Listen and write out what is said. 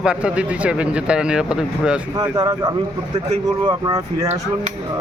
বার্তা দিতে চাইবেন যে তারা নিরাপদে ঘুরে আসুন? হ্যাঁ, তারা, আমি প্রত্যেককেই বলবো আপনারা ফিরে আসুন।